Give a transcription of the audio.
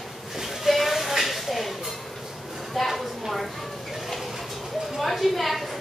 Fair and understanding. That was Margie. Margie Mack is